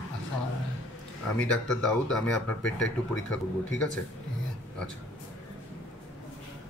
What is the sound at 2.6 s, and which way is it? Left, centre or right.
Speech, left.